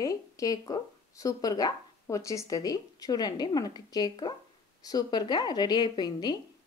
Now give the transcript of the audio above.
Cake సూపర్గా వచ్చేస్తుంది. చూడండి, మనకి కేకు సూపర్గా రెడీ అయిపోయింది.